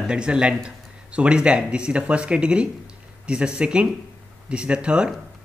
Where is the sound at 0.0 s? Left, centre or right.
Centre.